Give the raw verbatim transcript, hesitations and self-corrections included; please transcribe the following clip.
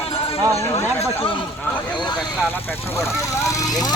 ఎవరు పెట్టాలా, పెట్టరు కూడా.